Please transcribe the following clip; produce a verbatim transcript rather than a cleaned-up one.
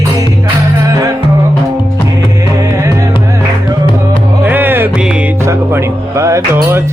એ બી સગપણ્યું બધો.